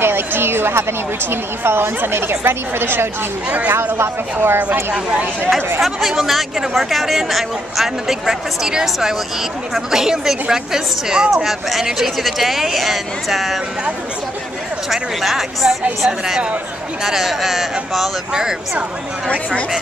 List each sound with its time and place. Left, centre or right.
0.0 s a woman's voice: right
3.4 s speech: right
3.9 s a woman's voice: right
5.8 s speech: centre
14.9 s speech: centre
16.1 s speech: centre
19.2 s speech: centre